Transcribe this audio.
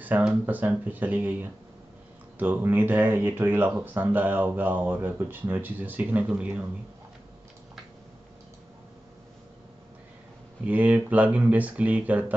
7% पे चली गई है। तो उम्मीद है ये ट्यूटोरियल आपको पसंद आया होगा और कुछ न्यू चीज़ें सीखने को मिली होंगी। ये प्लगइन बेसिकली करता